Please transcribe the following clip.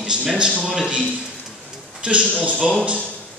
Is mens geworden, die tussen ons woont.